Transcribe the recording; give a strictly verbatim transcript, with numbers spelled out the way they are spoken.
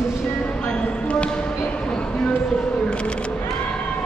Final score, eight point zero six zero.